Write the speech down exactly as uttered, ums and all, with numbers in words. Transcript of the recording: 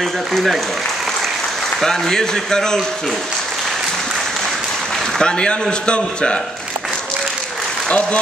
Organizacyjnego. Pan Jerzy Karolczuk. Pan Janusz Tomczak. Obok.